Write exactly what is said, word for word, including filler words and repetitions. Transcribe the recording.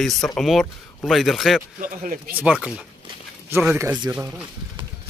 يسر أمور والله يدير الخير. تبارك الله. جر هذيك عزيز راه.